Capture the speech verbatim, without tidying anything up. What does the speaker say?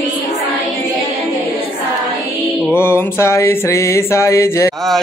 Om Sai Shri Sai Jaya.